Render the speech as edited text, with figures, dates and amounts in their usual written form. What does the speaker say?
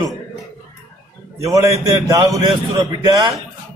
ఎవడైతే డాగులేస్తురో బిడ్డ.